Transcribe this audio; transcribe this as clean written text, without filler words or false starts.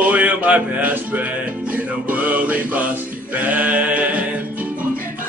You're my best friend in a world we must defend.